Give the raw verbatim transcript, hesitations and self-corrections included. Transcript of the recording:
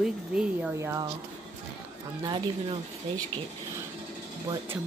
Quick video, y'all. I'm not even on face kit, but tomorrow.